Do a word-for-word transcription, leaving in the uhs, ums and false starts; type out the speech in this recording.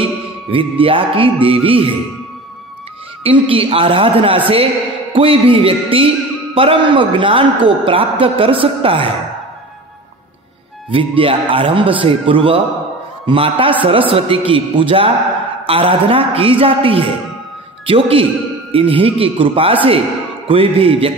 विद्या की देवी है। इनकी आराधना से कोई भी व्यक्ति परम ज्ञान को प्राप्त कर सकता है। विद्या आरंभ से पूर्व माता सरस्वती की पूजा आराधना की जाती है, क्योंकि इन्हीं की कृपा से कोई भी व्यक्ति।